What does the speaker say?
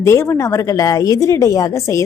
தேவன் அவர்களை எதிரடையாக செய்ய.